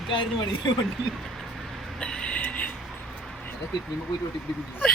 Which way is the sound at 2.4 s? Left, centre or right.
Left.